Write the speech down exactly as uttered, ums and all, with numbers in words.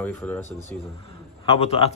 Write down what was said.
Wait for the rest of the season. How about the